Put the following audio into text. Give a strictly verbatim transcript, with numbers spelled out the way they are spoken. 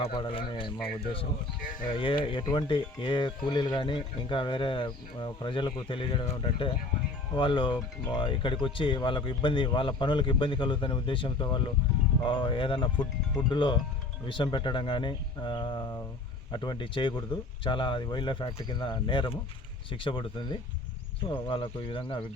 కాపాడాలని మా ఉద్దేశం. ఏ ఎటువంటి ఏ కూలీలు కానీ ఇంకా వేరే ఆ, ప్రజలకు తెలియజేయడం ఏమిటంటే, వాళ్ళు మా ఇక్కడికి వచ్చి వాళ్ళకు ఇబ్బంది, వాళ్ళ పనులకు ఇబ్బంది కలుగుతున్న ఉద్దేశంతో వాళ్ళు ఆ, ఏదన్నా ఫుడ్ ఫుడ్లో విషం పెట్టడం కానీ అటువంటి చేయకూడదు. చాలా అది wild life act కింద నేరము, శిక్ష పడుతుంది. సో వాళ్ళకు ఈ విధంగా.